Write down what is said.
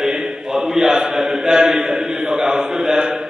Az újjászülető természet időszakához közel.